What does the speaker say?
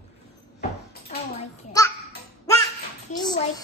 I like it. You like